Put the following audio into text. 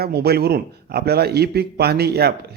मोबाईलवरून आपल्याला ई पीक पाहणी ॲप.